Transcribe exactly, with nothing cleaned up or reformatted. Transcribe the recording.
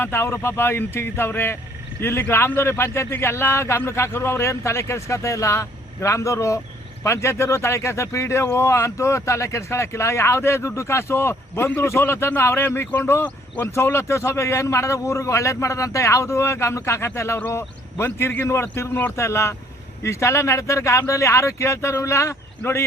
ಅಂತ ಅವರು ಪಾಪ ಹಿಂತಿಗಿತವ್ರೆ. ಇಲ್ಲಿ ಗ್ರಾಮದವ್ರು ಪಂಚಾಯತಿಗೆ ಎಲ್ಲ ಗಮನಕ್ಕೆ ಹಾಕಿದ್ರು, ಅವ್ರು ಏನು ತಲೆ ಕೆಡ್ಸ್ಕೊತಾ ಇಲ್ಲ. ಗ್ರಾಮದವರು, ಪಂಚಾಯತಿಯವರು ತಲೆ ಕೆಡ್ಸ, P D O ಅಂತೂ ತಲೆ ಕೆಡ್ಸ್ಕೊಳಕ್ಕಿಲ್ಲ. ಯಾವುದೇ ದುಡ್ಡು ಕಾಸು ಬಂದರು ಸವಲತ್ತನ್ನು ಅವರೇ ಮೀಕೊಂಡು ಒಂದು ಸವಲತ್ತು ಸೌಲಭ್ಯ ಏನು ಮಾಡೋದು, ಊರಿಗೆ ಒಳ್ಳೇದು ಮಾಡೋದಂತ ಯಾವುದು ಗಮನಕ್ಕೆ ಹಾಕತ್ತಾ ಇಲ್ಲ. ಅವರು ಬಂದು ತಿರುಗಿ ನೋಡಿ ತಿರುಗಿ ನೋಡ್ತಾ ಇಲ್ಲ. ಇಷ್ಟೆಲ್ಲ ನಡೀತಾರೆ ಗ್ರಾಮದಲ್ಲಿ, ಯಾರು ಕೇಳ್ತಾರೂ ಇಲ್ಲ ನೋಡಿ.